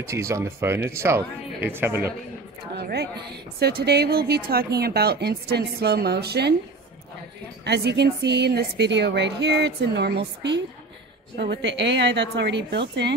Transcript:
Is on the phone itself. Let's have a look. All right. So today we'll be talking about instant slow motion. As you can see in this video right here, it's a normal speed, but with the AI that's already built in,